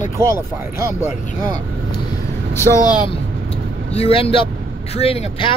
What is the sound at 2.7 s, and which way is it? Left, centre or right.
Speech, centre.